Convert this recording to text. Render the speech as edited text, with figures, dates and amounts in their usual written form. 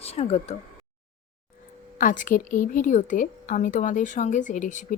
স্বাগত। আজকের এই ভিডিওতে আমি তোমাদের সঙ্গে যে রেসিপি